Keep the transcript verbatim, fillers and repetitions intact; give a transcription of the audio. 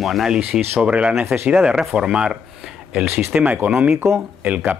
Análisis sobre la necesidad de reformar el sistema económico, el capitalismo.